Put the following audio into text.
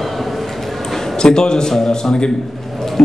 Siinä toisessa erässä ainakin.